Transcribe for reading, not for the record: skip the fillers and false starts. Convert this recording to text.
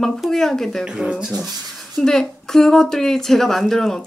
포기하게 되고. 그렇죠. 근데 그것들이 제가 만들어 놓은